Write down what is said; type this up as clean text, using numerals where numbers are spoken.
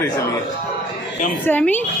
इसलिए। सेमी।